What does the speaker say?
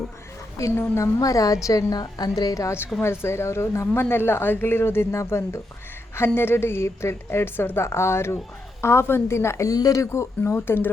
ಇನ್ನು ನಮ್ಮ ರಾಜಣ್ಣ ಅಂದರೆ ರಾಜ್ಕುಮಾರ್ ಸರ್ ಅವರು ನಮ್ಮನ್ನೆಲ್ಲ ಅಗಲಿರೋ ದಿನ ಬಂದು 12 ಏಪ್ರಿಲ್ 2006. ಆ ಒಂದಿನ ಎಲ್ಲರಿಗೂ ನೋವು ತಂದಿರೋ.